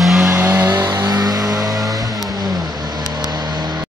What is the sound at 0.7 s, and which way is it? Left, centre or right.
Vehicle, right.